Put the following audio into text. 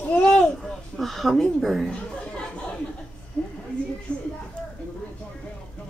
A hummingbird.